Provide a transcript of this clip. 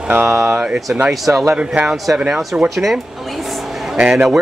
It's a nice 11 pound, 7 ouncer. What's your name? Elise. And where